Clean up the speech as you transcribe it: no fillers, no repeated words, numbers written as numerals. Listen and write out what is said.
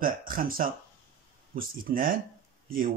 5 أس 2 اللي هو.